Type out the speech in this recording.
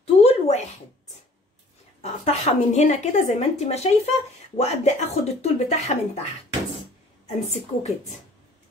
طول واحد. اقطعها من هنا كده زي ما انت ما شايفه، وابدا اخد الطول بتاعها من تحت، امسكه كده.